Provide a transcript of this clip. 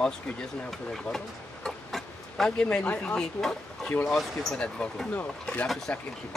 Ask you just now for that bottle. Dankie, my liefie. I asked what? She will ask you for that bottle. No. You'll have to suck empty.